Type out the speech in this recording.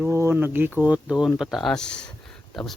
Yun, nag-ikot doon pataas. Tapos.